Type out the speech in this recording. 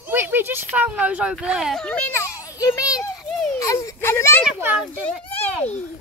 We just found those over there. You mean Elena found them at sea?